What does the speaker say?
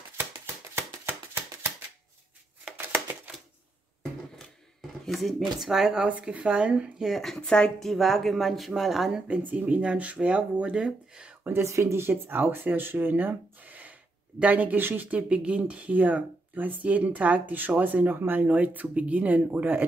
Hier sind mir zwei rausgefallen. Hier zeigt die Waage manchmal an, wenn es ihm innen schwer wurde. Und das finde ich jetzt auch sehr schön, ne? Deine Geschichte beginnt hier. Du hast jeden Tag die Chance, nochmal neu zu beginnen oder